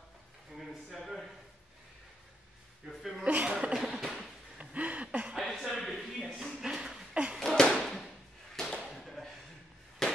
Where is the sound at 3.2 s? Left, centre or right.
Right.